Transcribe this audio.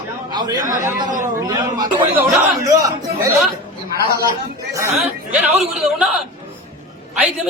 ಏನ್ ಅವ್ರಿಗೆ 5 ನಿಮಿಷ.